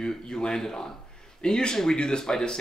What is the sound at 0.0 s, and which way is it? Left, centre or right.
Speech, left.